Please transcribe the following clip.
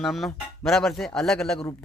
નામનો, બરાબર છે? અલગ અલગ રૂપ.